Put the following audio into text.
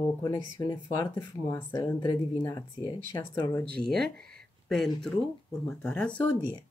O conexiune foarte frumoasă între divinație și astrologie pentru următoarea zodie.